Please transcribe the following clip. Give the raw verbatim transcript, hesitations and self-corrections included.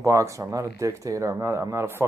Boxer. I'm not a dictator. I'm not. I'm not a fucking.